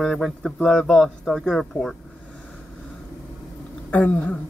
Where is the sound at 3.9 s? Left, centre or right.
Left.